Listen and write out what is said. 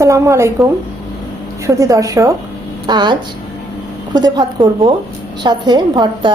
আসসালামু আলাইকুম সুধী দর্শক, আজ খুদে ভাত করব, সাথে ভর্তা।